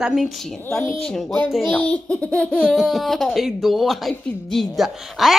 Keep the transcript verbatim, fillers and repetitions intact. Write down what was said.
Tá mentindo, tá mentindo. Não gostei não. Peidou, ai, fedida. Ai,